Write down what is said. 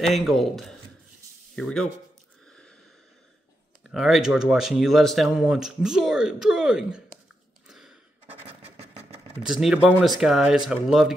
Angold. Here we go. All right, George Washington, you let us down once. I'm sorry, I'm trying. We just need a bonus, guys. I would love to